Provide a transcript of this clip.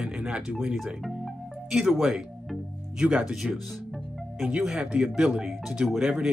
and not do anything. Either way, you got the juice and you have the ability to do whatever it